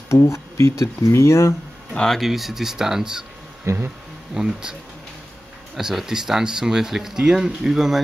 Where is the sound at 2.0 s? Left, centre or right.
Centre.